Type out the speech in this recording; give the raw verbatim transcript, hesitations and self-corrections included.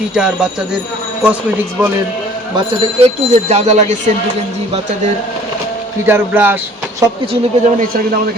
Fitter, বাচ্চাদের cosmetics বলেন, বাচ্চাদের এ টু জেড যা যা লাগে, সেন্টু গেঞ্জি, বাচ্চাদের ফিটার ব্রাশ, সব কিছু কিন্তু পেয়ে যাবেন। এছাড়া কিন্তু আমাদের।